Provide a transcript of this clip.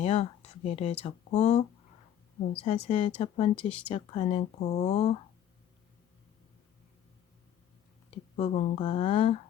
두 개를 접고 사슬 첫 번째 시작하는 코 뒷부분과.